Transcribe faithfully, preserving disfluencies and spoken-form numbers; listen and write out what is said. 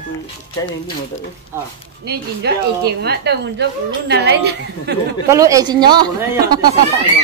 Trái đến đi một tự. Nên chỉ cho ý kiến mà đâu mình cho cũng lúc nào lấy. Có lúc ấy chỉ nhỏ.